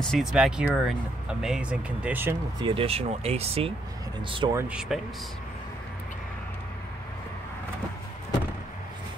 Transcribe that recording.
Seats back here are in amazing condition with the additional AC and storage space.